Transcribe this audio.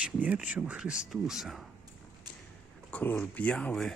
Śmiercią Chrystusa. Kolor biały.